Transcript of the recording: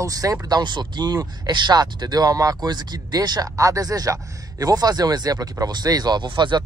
Sempre dá um soquinho, é chato, entendeu? É uma coisa que deixa a desejar. Eu vou fazer um exemplo aqui pra vocês, ó. Vou fazer.